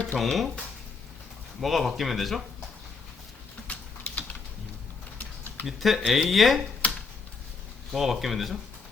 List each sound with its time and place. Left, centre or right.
0.2 s speech: centre
1.6 s speech: centre
3.7 s typing: left
5.6 s speech: centre
6.8 s a sound: left
7.9 s speech: centre